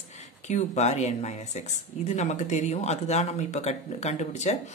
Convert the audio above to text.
Q bar n minus x. இது நமக்கு தெரியும். அதுதான் நம்ம இப்போ கண்டுபிடிச்ச.